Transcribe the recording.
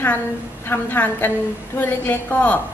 ทำทานกันถ้วยเล็กๆก็